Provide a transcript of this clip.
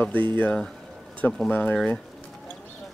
Of the Temple Mount area.